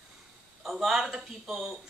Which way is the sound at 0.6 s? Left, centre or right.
Centre.